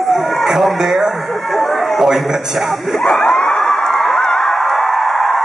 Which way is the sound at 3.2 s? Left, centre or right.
Left.